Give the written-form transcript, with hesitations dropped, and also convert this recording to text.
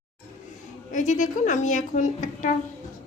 এই যে দেখুন, আমি এখন একটা